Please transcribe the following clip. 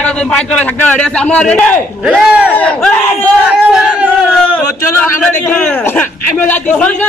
পায়ের তলায় থাকতে পারে। আমরা রেডি? তো চলো আমরা দেখি, আমিও যাচ্ছি।